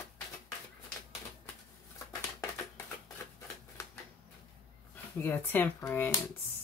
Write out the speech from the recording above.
You got Temperance.